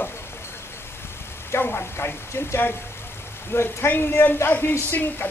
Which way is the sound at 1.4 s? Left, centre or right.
Left.